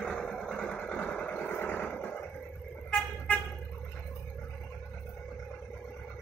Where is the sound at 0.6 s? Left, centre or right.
Left.